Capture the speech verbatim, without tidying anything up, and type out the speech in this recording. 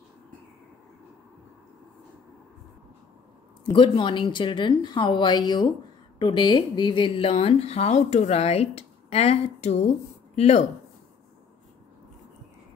Good morning children, how are you? Today we will learn how to write A to L.